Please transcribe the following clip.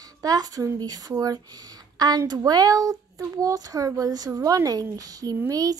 bathroom before, and while the water was running, he made